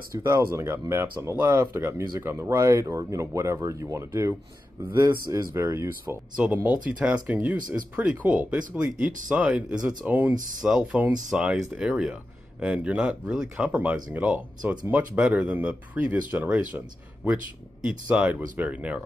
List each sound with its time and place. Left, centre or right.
0.2 s speech: right
1.3 s speech: right
6.3 s speech: right
10.6 s speech: centre
14.1 s speech: right